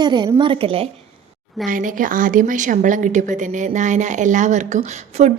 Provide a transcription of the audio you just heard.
അറിയാനും മറക്കല്ലേ. നയനയ്ക്ക് ആദ്യമായി ശമ്പളം കിട്ടിയപ്പോൾ തന്നെ നയന എല്ലാവർക്കും ഫുഡ്.